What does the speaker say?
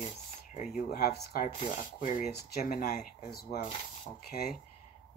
Or you have Scorpio, Aquarius, Gemini as well, okay?